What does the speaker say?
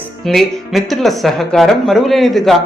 మిత్రుల సహకారం మరువలేనిదిగా.